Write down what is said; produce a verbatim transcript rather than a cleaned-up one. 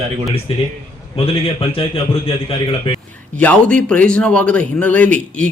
ಜಾರಿಗೊಳಿಸ್ತೀನಿ. ಮೊದಲಿಗೆ ಪಂಚಾಯಿತಿ ಅಭಿವೃದ್ಧಿ ಅಧಿಕಾರಿಗಳ ಭೇಟಿ. ಯಾವುದೇ ಪ್ರಯೋಜನವಾಗದ ಹಿನ್ನೆಲೆಯಲ್ಲಿ.